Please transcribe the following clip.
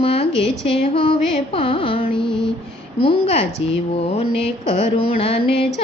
માગે છે હવે પાણી. મૂંગા જીવોને કરુણાને.